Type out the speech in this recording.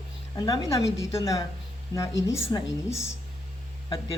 Ang dami namin dito na inis na inis at